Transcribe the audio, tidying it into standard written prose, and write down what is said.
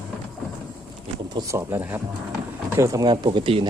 นี่ผมทดสอบแล้วนะครับ เครื่องทำงานปกตินะ